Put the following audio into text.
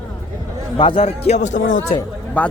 বাজার কি অবস্থা মনে হচ্ছে?